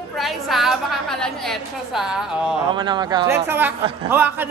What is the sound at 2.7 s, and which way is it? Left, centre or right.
A man's voice, centre.